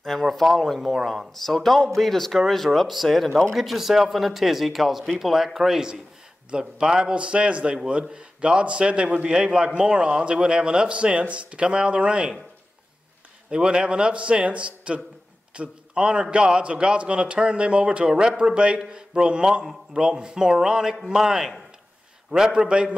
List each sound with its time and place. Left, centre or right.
0.0 s a man's voice: centre; by 12.4 s right
13.5 s a man's voice: centre